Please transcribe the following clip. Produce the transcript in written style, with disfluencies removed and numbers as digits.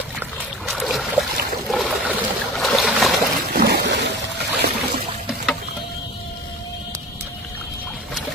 (no speech)